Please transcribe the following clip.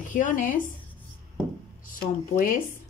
Regiones son, pues,